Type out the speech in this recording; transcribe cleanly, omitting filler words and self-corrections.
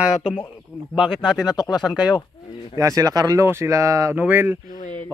Bakit natin natuklasan kayo? Yan, sila Carlo, sila Noel. Noel.